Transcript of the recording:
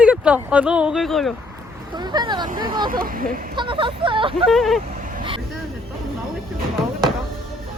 미치겠다. 아, 너무 오글거려. 볼펜을 안 들고 와서 하나 샀어요. 볼 때는 됐다. 그럼 나오겠지 뭐 나오겠다.